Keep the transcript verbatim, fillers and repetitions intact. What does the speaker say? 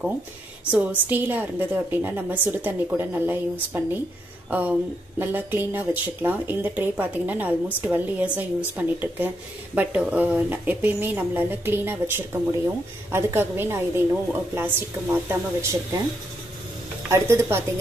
So ஸ்டீலாக இருந்தது அப்படின்னா நம்ம சுடு தண்ணி கூட நல்லா யூஸ் பண்ணி நல்லா க்ளீனாக வச்சுக்கலாம். இந்த ட்ரே பார்த்தீங்கன்னா நான் ஆல்மோஸ்ட் டுவெல் இயர்ஸாக யூஸ் பண்ணிகிட்ருக்கேன். பட் எப்பயுமே நம்மளால் க்ளீனாக வச்சுருக்க முடியும். அதுக்காகவே நான் இதை இன்னும் பிளாஸ்டிக்கு மாற்றாமல் வச்சுருக்கேன். அடுத்தது பார்த்தீங்க.